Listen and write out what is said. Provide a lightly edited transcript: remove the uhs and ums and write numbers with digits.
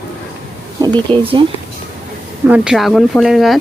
এদিকে এই যে আমার ড্রাগন ফলের গাছ।